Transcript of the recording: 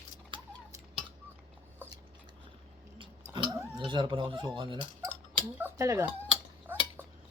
Nasasarapan ako sa suka nila. Talaga.